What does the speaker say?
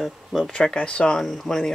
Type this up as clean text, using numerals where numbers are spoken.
A little trick I saw in one of the